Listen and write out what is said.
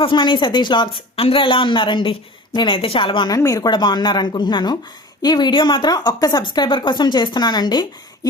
Of Money Satish vlogs. అందరూ ఎలా ఉన్నారండి? నేనైతే చాలా బాగున్నాను, మీరు కూడా బాగున్నారు అనుకుంటున్నాను. ఈ వీడియో మాత్రం ఒక్క సబ్స్క్రైబర్ కోసం చేస్తున్నానండి.